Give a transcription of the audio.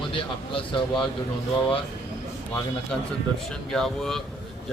मध्ये आपला सहभाग नोंदवावा, वाघनखांचं दर्शन घ्यावं.